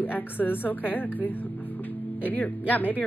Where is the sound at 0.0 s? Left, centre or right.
Left.